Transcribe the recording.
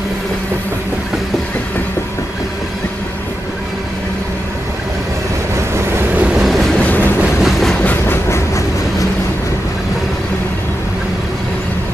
(no speech)